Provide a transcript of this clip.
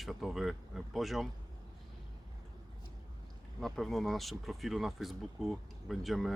Światowy poziom. Na pewno na naszym profilu na Facebooku będziemy.